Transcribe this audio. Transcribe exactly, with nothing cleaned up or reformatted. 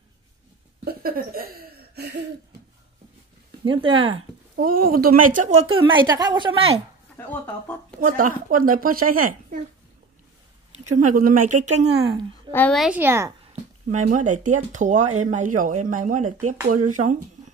Nhớ chưa? Ô, tụi mày chắc qua cơ mày ta cá sao mày? Tôi tao tôi nói bao sai hả? Chúng mày cũng mày cái căng à. Mày mấy sao? Mày mới để tiếp thua em mày rồi em mày mới để tiếp qua rồi sống.